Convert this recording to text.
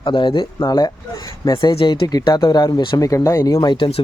അതായത് നാളെ മെസ്സേജ് ആയിട്ട് കിട്ടാത്തവരാരും വിഷമിക്കേണ്ട, ഇനിയും ഐറ്റംസ്.